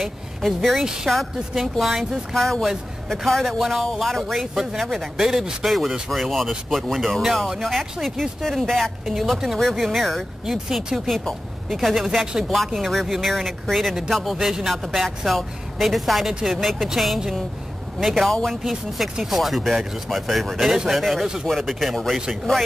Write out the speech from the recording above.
It's very sharp, distinct lines. This car was the car that won a lot of races and everything. They didn't stay with us very long, this split window. No, no. Actually, if you stood in back and you looked in the rearview mirror, you'd see two people because it was actually blocking the rearview mirror and it created a double vision out the back. So they decided to make the change and make it all one piece in '64. It's too bad because it's my favorite. And this is when it became a racing car. Right.